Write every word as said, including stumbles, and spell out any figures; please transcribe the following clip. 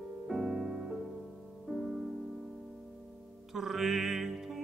Three.